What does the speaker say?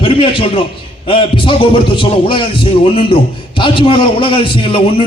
பெருமையா சொல்றோம். பிசா கோபுரத்தை சொல்றோம், உலக அதிசயங்கள் ஒன்றுன்றோம். தாஜ்மஹால் உலக அதிசயங்கள்ல ஒன்று.